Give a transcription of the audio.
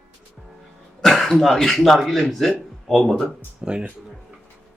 Nargilemizi olmadı. Aynen.